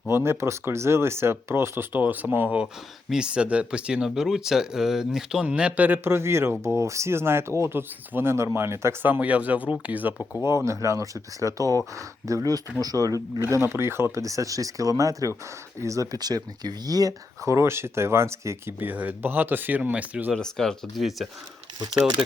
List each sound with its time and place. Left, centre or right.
0.1 s speech: right
3.1 s speech: centre
10.7 s speech: right
13.4 s speech: right
18.8 s speech: right
20.3 s speech: centre